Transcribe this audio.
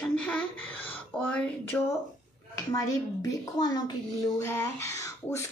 है और जो हमारी बिक वालों की ग्लू है उस।